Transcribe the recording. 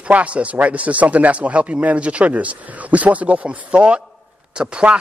Process, right? This is something that's going to help you manage your triggers. We're supposed to go from thought to process.